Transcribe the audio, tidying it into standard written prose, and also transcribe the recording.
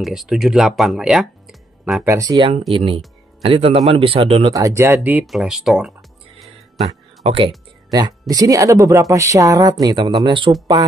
guys, 78 lah ya. Nah, versi yang ini. Nanti teman-teman bisa download aja di Play Store. Nah, oke. Nah, di sini ada beberapa syarat nih teman-teman supaya